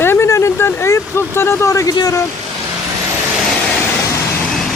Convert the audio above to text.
Eminönü'nden Eyüp Sultan'a doğru gidiyorum.